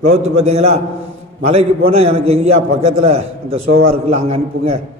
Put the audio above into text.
லோத்து பார்த்தீங்களா, மலைக்கு போனால் எனக்கு எங்கேயா பக்கத்தில் அந்த சோவா இருக்குல்ல அங்கே அனுப்புங்க.